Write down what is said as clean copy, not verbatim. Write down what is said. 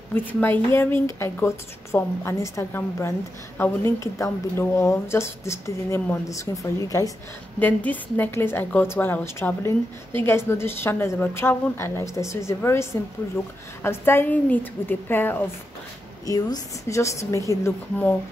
With my earring I got from an Instagram brand. I will link it down below or just display the name on the screen for you guys. Then this necklace I got while I was traveling. So you guys know this channel is about travel and lifestyle, so it's a very simple look. I'm styling it with a pair of heels just to make it look more.